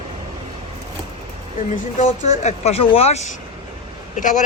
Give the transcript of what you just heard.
এই মেশিনটা হচ্ছে এক পাশে ওয়াশ, এটা আবার।